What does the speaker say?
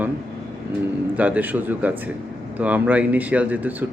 যাদের সুযোগ আছে। তো আমরা ইনিশিয়াল যেহেতু।